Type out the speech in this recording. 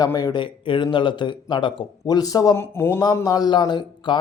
അമ്മയുടെ എഴുന്നള്ളത്ത് നടക്കും. ഉത്സവം മൂന്നാം നാളിലാണ്.